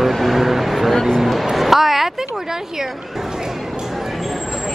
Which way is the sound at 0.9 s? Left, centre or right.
Centre.